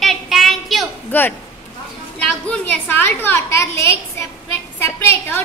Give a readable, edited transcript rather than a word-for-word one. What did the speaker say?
Thank you. Good. Lagoon, a saltwater lake separated.